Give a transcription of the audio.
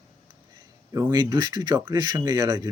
এবং এই দুষ্টু চক্রের সঙ্গে যারা জড়িত।